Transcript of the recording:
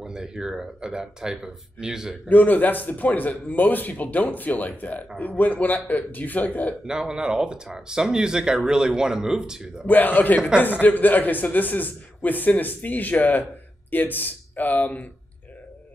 When they hear that type of music. No, that's the point, is that most people don't feel like that. Do you feel like that? No, not all the time. Some music I really want to move to, though. Well, okay, but this is different. Okay, so this is with synesthesia. It's